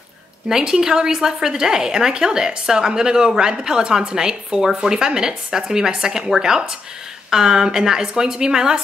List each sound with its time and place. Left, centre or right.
0.5 s a woman's voice: right